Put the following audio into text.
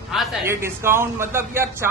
हाँ सर। ये डिस्काउंट मतलब यार।